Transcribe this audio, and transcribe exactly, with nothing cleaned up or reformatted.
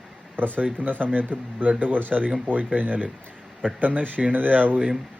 പ്രസവിക്കുന്ന സമയത്ത് ബ്ലഡ് കുറച്ചധികം പോയി കഴിഞ്ഞാൽ പെട്ടെന്ന് ക്ഷീണിതയാവുകയും.